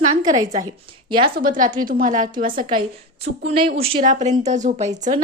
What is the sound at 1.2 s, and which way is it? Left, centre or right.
A woman's voice, right.